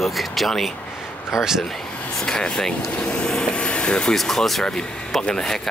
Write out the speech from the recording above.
Look, Johnny Carson. It's the kind of thing that if we was closer, I'd be bugging the heck